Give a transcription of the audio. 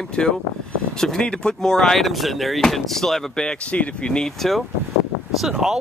Too. So if you need to put more items in there, you can still have a back seat if you need to. It's an all.